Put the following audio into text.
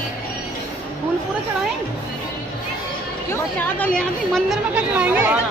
फूल पूरा चढ़ाएं? क्यों? बचा तो ले आती, मंदिर में क्या चढ़ाएंगे?